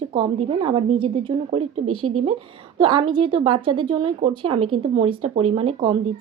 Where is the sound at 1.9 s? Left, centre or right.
Right.